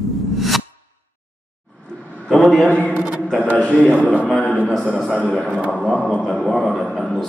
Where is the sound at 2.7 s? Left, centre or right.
Left.